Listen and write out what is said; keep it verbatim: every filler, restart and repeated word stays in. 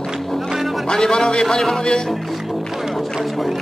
Panie, panowie, panie, panowie.